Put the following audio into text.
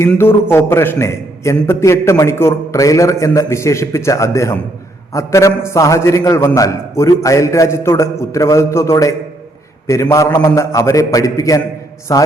സിന്ദൂർ ഓപ്പറേഷനെ 88 മണിക്കൂർ ട്രെയിലർ എന്ന് വിശേഷിപ്പിച്ച അദ്ദേഹം അത്തരം സാഹചര്യങ്ങൾ വന്നാൽ ഒരു അയൽരാജ്യത്തോട് ഉത്തരവാദിത്വത്തോടെ പെരുമാറണമെന്ന് അവരെ പഠിപ്പിക്കാൻ.